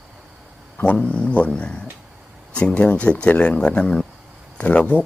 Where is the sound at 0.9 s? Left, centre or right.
Centre.